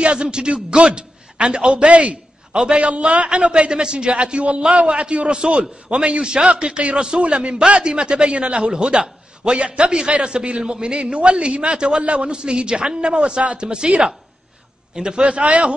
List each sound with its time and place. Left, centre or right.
0.0 s a man's voice: right
1.9 s a man's voice: right
2.5 s a man's voice: right
5.1 s a man's voice: right